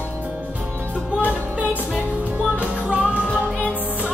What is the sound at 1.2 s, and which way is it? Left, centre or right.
Music, right.